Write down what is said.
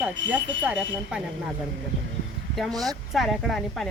जास्त चाऱ्यातनं आणि पाण्यातनं आजार होतात. त्यामुळं चाऱ्याकडं आणि पाण्या.